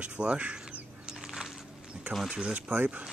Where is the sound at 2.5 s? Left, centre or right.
Right.